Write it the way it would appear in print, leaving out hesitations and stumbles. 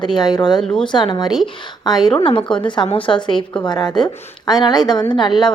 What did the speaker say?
ஆயிரும், அதாவது லூஸான மாதிரி ஆயிரும். நமக்கு வந்து சமோசா சேஃப்க்கு வராது. அதனால் இதை வந்து நல்லா.